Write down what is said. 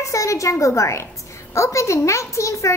Sarasota Jungle Gardens, opened in 1939.